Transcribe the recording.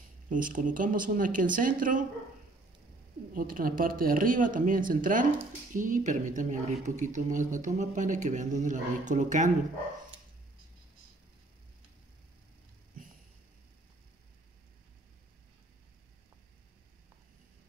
Entonces colocamos una aquí al centro, otra en la parte de arriba también central, y permítanme abrir un poquito más la toma para que vean dónde la voy colocando.